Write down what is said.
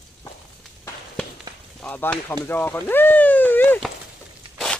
A·ban kamjawakon.